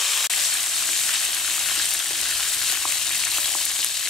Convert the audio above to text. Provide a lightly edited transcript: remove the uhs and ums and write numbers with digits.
(no speech)